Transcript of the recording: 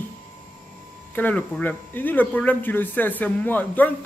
Quel est le problème? Il dit, le problème, tu le sais, c'est moi. Donne.